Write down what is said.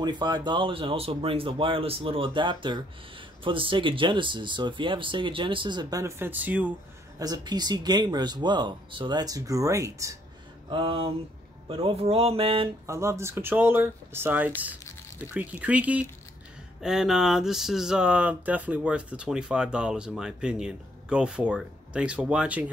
$25 and also brings the wireless little adapter for the Sega Genesis. So if you have a Sega Genesis, it benefits you as a PC gamer as well. So that's great. But overall, man, I love this controller, besides the creaky creaky. And this is definitely worth the $25 in my opinion. Go for it. Thanks for watching.